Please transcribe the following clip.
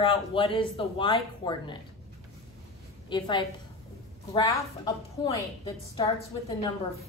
Out what is the y coordinate. If I graph a point that starts with the number